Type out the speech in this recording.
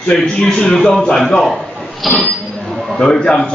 所以继续顺时钟转动，都会这样。